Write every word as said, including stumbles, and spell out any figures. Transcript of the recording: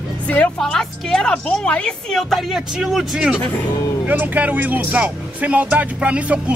Se eu falasse que era bom, aí sim eu estaria te iludindo. Eu não quero ilusão. Sem maldade pra mim, seu cu.